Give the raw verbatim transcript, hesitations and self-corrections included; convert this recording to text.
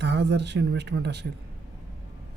दहा हजारची इन्व्हेस्टमेंट असेल.